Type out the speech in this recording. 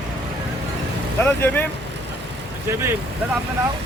दादा, जय भीम. जय भीम. दादा, आपलं नाव?